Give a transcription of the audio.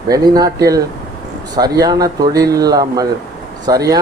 வெளிநாட்டில் சரியான தொழில் இல்லாமல் சரியான.